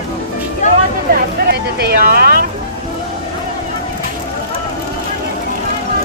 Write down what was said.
해주세요.